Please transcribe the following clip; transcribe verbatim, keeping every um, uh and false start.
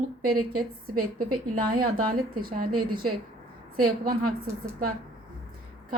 Bereket sizi bekliyor ve ilahi adalet tecelli edecek. Size yapılan haksızlıklar.